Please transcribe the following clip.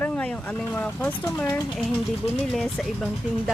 Para nga yung aming mga customer eh hindi bumili sa ibang tindahan.